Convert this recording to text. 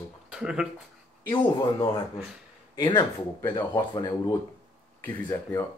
Tört. Jó van, na hát most én nem fogok például 60 eurót kifizetni a...